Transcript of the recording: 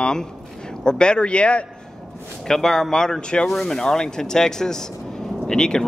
Or better yet, come by our modern showroom in Arlington, Texas, and you can